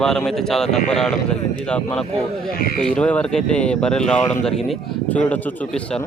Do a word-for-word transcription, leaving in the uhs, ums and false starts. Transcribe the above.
వారం అయితే చాలా తక్కువ రావడం జరిగింది. దాదాపు మనకు ఒక ఇరవై వరకు అయితే బర్రెలు రావడం జరిగింది. చూడొచ్చు, చూపిస్తాను.